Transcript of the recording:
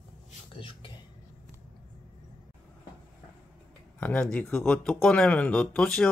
해줄게. 아니야, 니 그거 또 꺼내면 너 또 씌워.